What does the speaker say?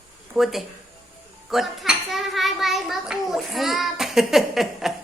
พูดดิ กด กด subscribe ใบมะกรูดครับ